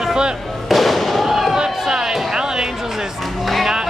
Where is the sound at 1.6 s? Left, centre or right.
Right.